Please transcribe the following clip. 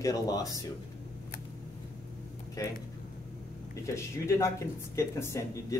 Get a lawsuit. Okay? Because you did not get consent, you did.